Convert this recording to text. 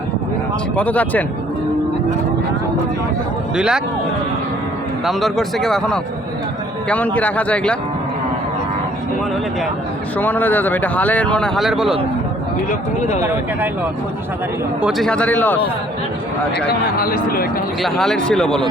আচ্ছা, কত চাচ্ছেন? 2 লাখ। দাম দর করছে কেউ এখনো? কেমন কি রাখা যায় এগুলা? সমান হলে দেওয়া যাবে। এটা হালের মনে হয়, হালের বলদ। 2 লক্ষ হলে দেওয়া যাবে। 25,000-ই লস। আচ্ছা, এগুলা হালের ছিল বলদ।